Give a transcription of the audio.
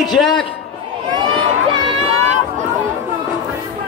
Jack.